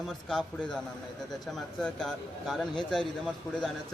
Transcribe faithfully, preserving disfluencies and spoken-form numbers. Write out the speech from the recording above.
रिदमर्स का पुढे जाणार नाही? तर त्याच्या मागचं का कारण हेच आहे रिदमर्स पुढे जाण्याचं.